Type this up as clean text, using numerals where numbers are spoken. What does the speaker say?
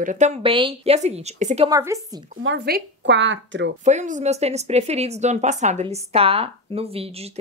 Também. E é o seguinte, esse aqui é o Morvet 5. O Morvet 4 foi um dos meus tênis preferidos do ano passado. Ele está no vídeo de